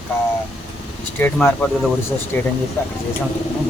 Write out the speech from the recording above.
State మారిపోతుంది కదా, Orissa state అని చెప్పి అక్కడ చేసాం టిఫిన్.